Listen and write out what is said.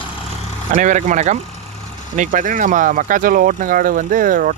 அனைவருக்கும் வணக்கம். இன்றைக்கி பார்த்தீங்கன்னா நம்ம மக்காச்சோளம் ஓட்டுன காடு வந்து.